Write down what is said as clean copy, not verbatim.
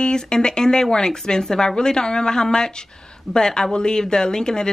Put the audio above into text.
And they weren't expensive. I really don't remember how much, but I will leave the link in the